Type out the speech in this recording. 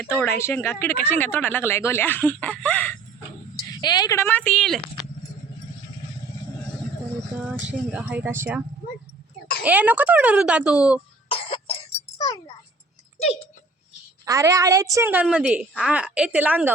तोडाय शेंगा, किडक्या शेंगा तोडायला लागलाय गोल्या. ए, इकडं माती येईल. तर इथं शेंगा आहेत अशा. ए, नको तोड रुदा तू. अरे, आळ्यात शेंगांमध्ये येते अंगावर.